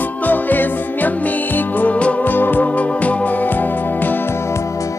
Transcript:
Es mi amigo.